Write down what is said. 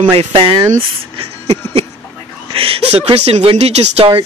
My fans. So, Kristen, when did you start?